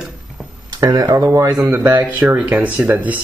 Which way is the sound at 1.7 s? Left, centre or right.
Right.